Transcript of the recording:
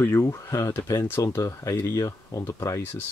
To you, depends on the area, on the prices.